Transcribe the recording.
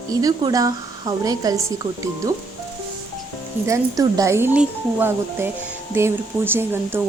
ಇದು ಕೂಡ ಅವರೇ ಕಲಿಸಿಕೊಟ್ಟಿದ್ದು. ಇದಂತೂ ಡೈಲಿ ಹೂವಾಗುತ್ತೆ ದೇವ್ರ ಪೂಜೆಗಂತೂ.